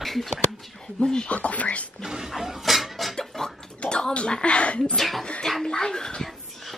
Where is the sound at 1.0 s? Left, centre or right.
Left.